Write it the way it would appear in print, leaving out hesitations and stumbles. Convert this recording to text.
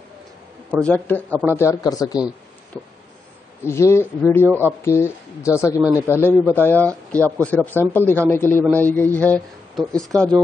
Project अपना तैयार कर सकें। तो ये वीडियो आपके, जैसा कि मैंने पहले भी बताया कि आपको सिर्फ सैंपल दिखाने के लिए बनाई गई है, तो इसका जो